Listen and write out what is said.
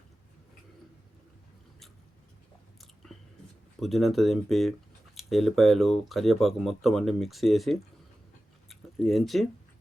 పుదీనంత తెంపి, ఎల్లిపాయలు, కరివేపాకు మొత్తం అన్నీ మిక్స్ చేసి వేయించి.